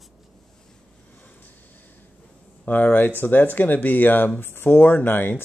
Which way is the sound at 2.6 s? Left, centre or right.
Left.